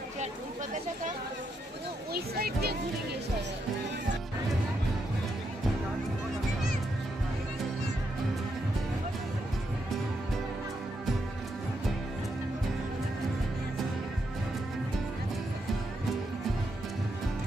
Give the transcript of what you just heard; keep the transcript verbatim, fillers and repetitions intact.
ওই পাতাটা ও ওই সাইড দিয়ে ঘুরে গিয়ে।